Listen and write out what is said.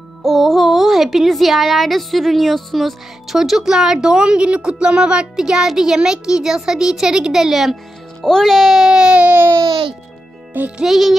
Oho, hepiniz yerlerde sürünüyorsunuz. Çocuklar, doğum günü kutlama vakti geldi. Yemek yiyeceğiz. Hadi içeri gidelim. Oley! Bekleyin.